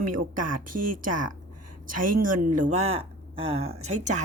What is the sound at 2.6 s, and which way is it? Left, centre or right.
Speech, right.